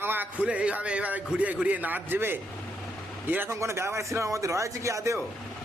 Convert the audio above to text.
জামা খুলে এইভাবে এইভাবে ঘুরিয়ে ঘুরিয়ে নাচবে, এরকম কোনো ব্যাপার সিনেমার মধ্যে রয়েছে কি আদেও?